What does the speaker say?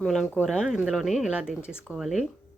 ములం కూర ఇందులోని ఇలా దించేసుకోవాలి.